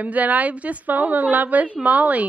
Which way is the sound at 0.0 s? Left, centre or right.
Right.